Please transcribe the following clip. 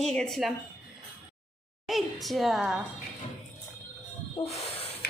নিয়ে গেছিলাম। এই যা, উফ।